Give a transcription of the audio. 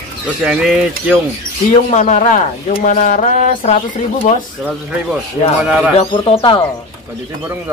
Terus yang ini ciung. Ciung Manara, Ciung Manara 100.000 bos. 100.000 Ciung Manara. Dapur total. Kondisi burung.